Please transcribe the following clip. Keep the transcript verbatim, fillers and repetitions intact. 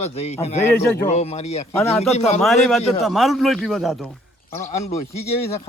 આ જઈ છે જો. મારી આખી અને આ તો જિંદગી મારું તમારી વાત તો લોહી તમારું જ લોહી પીવા જાતો. અને અને ડોશી જેવી છે.